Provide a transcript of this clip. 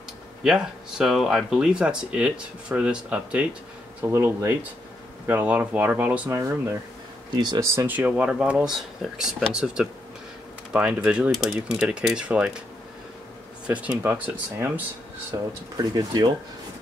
Yeah, so I believe that's it for this update. It's a little late. I've got a lot of water bottles in my room there. These Essentia water bottles, they're expensive to buy individually, but you can get a case for like 15 bucks at Sam's, so it's a pretty good deal.